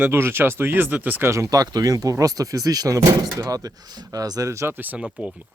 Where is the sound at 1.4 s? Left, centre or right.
Right.